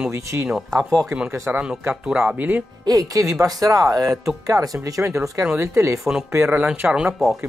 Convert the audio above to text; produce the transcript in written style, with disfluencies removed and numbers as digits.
Vicino a Pokémon che saranno catturabili e che vi basterà toccare semplicemente lo schermo del telefono per lanciare una Pokéball.